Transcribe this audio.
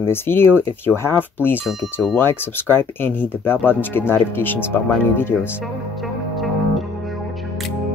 This video. If you have, please don't forget to like, subscribe, and hit the bell button to get notifications about my new videos.